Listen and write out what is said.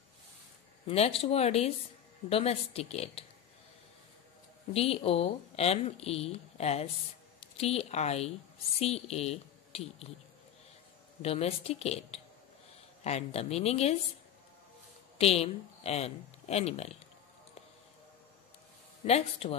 Next word is domesticate. D-O-M-E-S-T-I-C-A-T-E. Domesticate. And the meaning is tame an animal. Next word.